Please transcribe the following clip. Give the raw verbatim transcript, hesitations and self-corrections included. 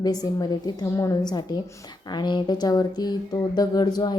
बेसिनमध्ये तिथं म्हणूनसाठी. आणि त्याच्यावरती तो दगड जो आहे.